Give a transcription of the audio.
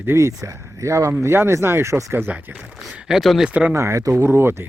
Дивіться, я не знаю, що сказати. Это не страна, это уроды.